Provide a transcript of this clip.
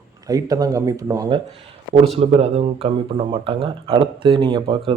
லைட்டாக தான் கம்மி பண்ணுவாங்க. ஒரு சில பேர் அதுவும் கம்மி பண்ண மாட்டாங்க. அடுத்து நீங்கள் பார்க்குறது.